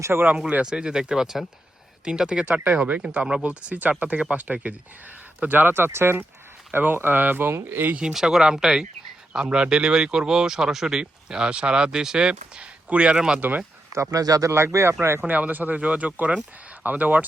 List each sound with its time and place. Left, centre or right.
0.0 s speech: right
0.3 s speech: centre; by 7.9 s right
7.9 s speech: centre
13.4 s speech: right
13.9 s speech: right
14.5 s speech: right
15.3 s speech: right